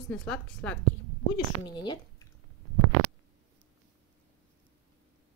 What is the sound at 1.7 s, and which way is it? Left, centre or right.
Speech, centre.